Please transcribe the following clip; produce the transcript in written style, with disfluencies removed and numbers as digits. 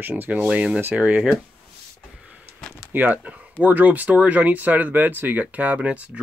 It's going to lay in this area here. You got wardrobe storage on each side of the bed, so you got cabinets,